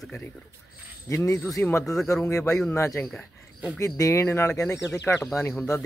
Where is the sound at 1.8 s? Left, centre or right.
Centre.